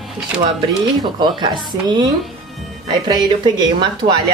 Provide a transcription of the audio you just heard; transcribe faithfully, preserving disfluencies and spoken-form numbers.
Deixa eu abrir, vou colocar assim. Aí pra ele eu peguei uma toalha.